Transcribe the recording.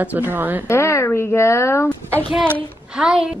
That's what's on it. There we go. Okay, hi.